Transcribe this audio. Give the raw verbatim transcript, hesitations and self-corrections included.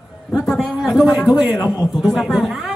Tutto bene? Ma dov'è, dov'è la moto? Dov'è? Dov'è?